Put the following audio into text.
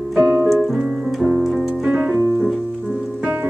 (no speech)